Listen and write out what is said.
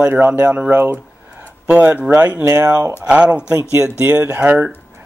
Later on down the road. But right now, I don't think it did hurt.